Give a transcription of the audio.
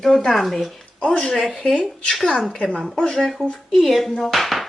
Dodamy orzechy, szklankę mam orzechów i jedno